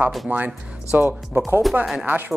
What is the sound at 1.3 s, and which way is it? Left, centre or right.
Speech, right.